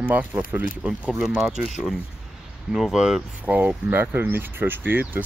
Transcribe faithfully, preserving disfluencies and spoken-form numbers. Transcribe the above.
Gemacht, war völlig unproblematisch und nur weil Frau Merkel nicht versteht, dass